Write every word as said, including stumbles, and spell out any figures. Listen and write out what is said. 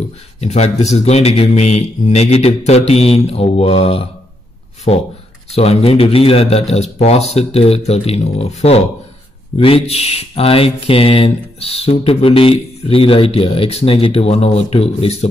In fact, this is going to give me negative thirteen over four. So I'm going to rewrite that as positive thirteen over four, which I can suitably rewrite here, x negative one over two raised to the